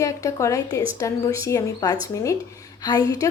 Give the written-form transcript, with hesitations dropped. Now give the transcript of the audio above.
একটা কড়াইতে স্ট্যান্ড বসিয়ে আমি 5 মিনিট হাই হিটে।